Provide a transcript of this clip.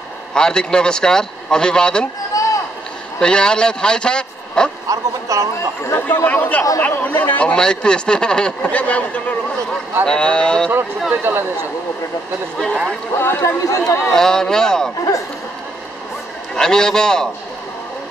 हार्दिक नमस्कार, अभिवादन। र यहाँहरूलाई थाहै छ, अब माइक त यस्तै हो। र हामी अब।